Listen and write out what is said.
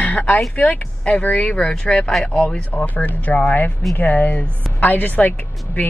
I feel like every road trip I always offer to drive because I just like being